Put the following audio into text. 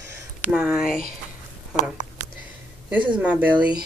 My, hold on. This is my belly.